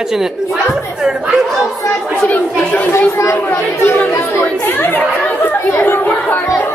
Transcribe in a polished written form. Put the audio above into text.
Catching it. Team member sports. People work harder.